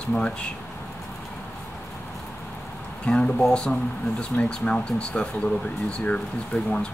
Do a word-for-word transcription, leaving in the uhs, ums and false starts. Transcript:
Much Canada balsam. It just makes mounting stuff a little bit easier, but these big ones.